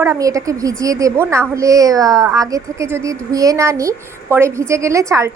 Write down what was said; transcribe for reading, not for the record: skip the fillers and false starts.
আমি এটাকে ভিজিয়ে দেব, না হলে আগে থেকে যদি ধুয়ে না নিই পরে ভিজে গেলে চালটা।